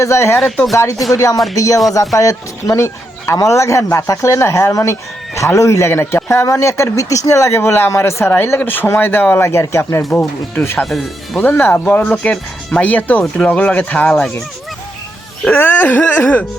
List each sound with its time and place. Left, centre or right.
0.0 s speech: left
0.8 s speech: left
5.9 s speech: left
8.4 s speech: left
9.4 s speech: left
12.1 s speech: centre
15.4 s speech: left